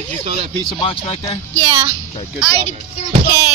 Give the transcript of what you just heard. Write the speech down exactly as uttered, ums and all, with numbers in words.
Did you throw that pizza box back there? Yeah. Okay, good job. I threw Okay.